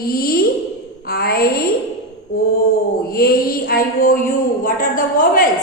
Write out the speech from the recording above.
E, I, O. A, E, I, O, U. What are the vowels?